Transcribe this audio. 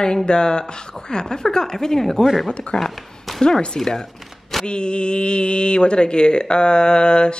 The, oh crap, I forgot everything I ordered. What the crap? Where's my receipt at? The, what did I get?